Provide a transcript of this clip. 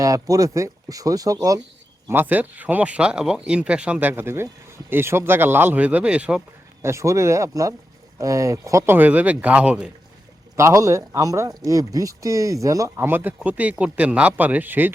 পড়েছে, সেই সকল মাছের সমস্যা এবং ইনফেকশান দেখা দেবে। এইসব জায়গা লাল হয়ে যাবে, এসব শরীরে আপনার ক্ষত হয়ে যাবে, গা হবে। তাহলে আমরা এই বৃষ্টি যেন আমাদের ক্ষতি করতে না পারে সেই।